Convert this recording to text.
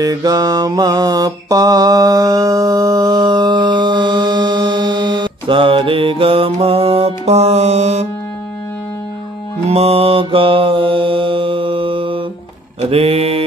ग म प सा रे ग म प म ग रे।